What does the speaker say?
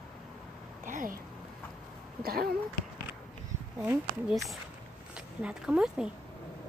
Daddy. Then you just gonna have to come with me.